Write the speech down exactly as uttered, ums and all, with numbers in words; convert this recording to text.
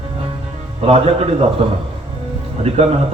राजाकडे जाताना रिकाम्या हाताने.